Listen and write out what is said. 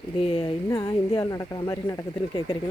இது என்ன இந்தியாவில் நடக்கிற மாதிரி நடக்குதுன்னு கேட்குறீங்களா?